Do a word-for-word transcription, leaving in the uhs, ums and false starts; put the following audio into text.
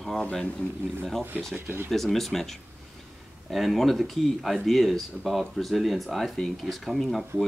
Harbour and in, in, in the healthcare sector, that there's a mismatch. And one of the key ideas about resilience, I think, is coming up with